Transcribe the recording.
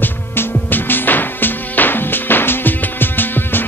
(no speech)